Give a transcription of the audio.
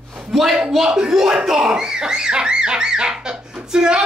What the? So now